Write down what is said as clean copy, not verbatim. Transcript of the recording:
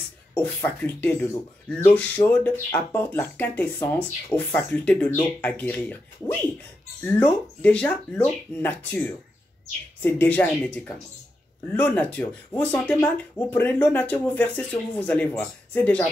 Aux facultés de l'eau. L'eau chaude apporte la quintessence aux facultés de l'eau à guérir. Oui, l'eau, déjà, l'eau nature, c'est déjà un médicament. L'eau nature. Vous vous sentez mal, vous prenez l'eau nature, vous versez sur vous, vous allez voir. C'est déjà.